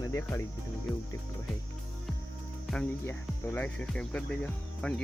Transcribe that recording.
દેખાડી દીધું કેવું ટ્રેક્ટર છે, સમજી ગયા? તો લાઈક, સબસ્ક્રાઈબ કરી દેજો.